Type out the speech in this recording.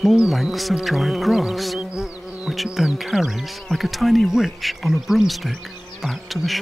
Small lengths of dried grass, which it then carries like a tiny witch on a broomstick back to the